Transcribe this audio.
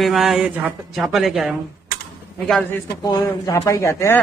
मैं ये झापा लेके आया हूँ, मेरे ख्याल से इसको झापा ही कहते हैं।